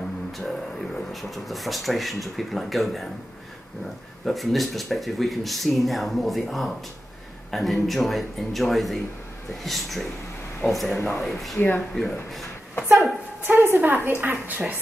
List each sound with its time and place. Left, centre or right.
0.4 s speech: centre
4.2 s speech: centre
12.8 s speech: centre
13.5 s a woman's voice: right